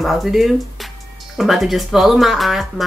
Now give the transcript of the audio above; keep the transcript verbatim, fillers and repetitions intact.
About to do. I'm about to just follow my eye, my